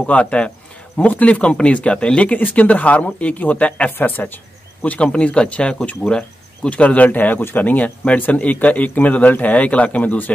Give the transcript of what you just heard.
का आता है, मुख्तलिफ कंपनीज के आते हैं, लेकिन इसके अंदर हार्मोन एक ही होता है FSH। कुछ कंपनीज का अच्छा है, कुछ बुरा है, कुछ का रिजल्ट है, कुछ का नहीं है। मेडिसिन एक का एक में रिजल्ट है, एक इलाके में दूसरे।